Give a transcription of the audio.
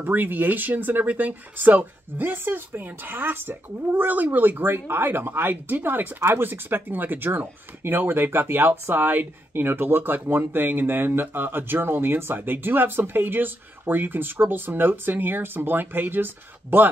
Abbreviations and everything. So this is fantastic. Really, really great item. I did not, I was expecting like a journal, you know, where they've got the outside, you know, to look like one thing and then a journal on the inside. They do have some pages where you can scribble some notes in here, some blank pages, but